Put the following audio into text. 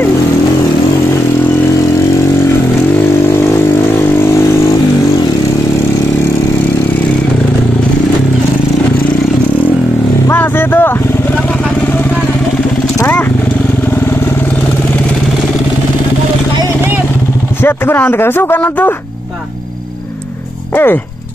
Mana sih itu? Hah? Siap, kurang suka tuh. Eh.